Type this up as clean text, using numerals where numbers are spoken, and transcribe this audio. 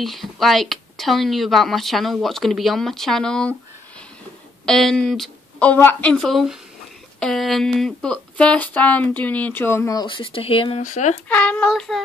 Like telling you about my channel, what's going to be on my channel, and all that info. But first I'm doing the intro of my little sister here, Melissa. Hi, Melissa.